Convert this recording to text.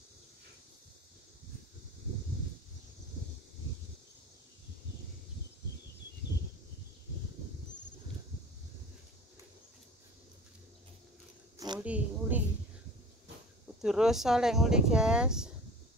Nguli, nguli. Kudu rasa lek nguli, guys.